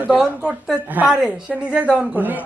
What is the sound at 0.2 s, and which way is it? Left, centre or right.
A man's voice, centre.